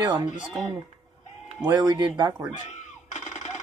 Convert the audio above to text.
I'm just going the way we did backwards.